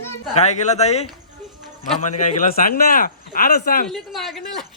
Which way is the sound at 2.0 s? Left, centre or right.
Centre.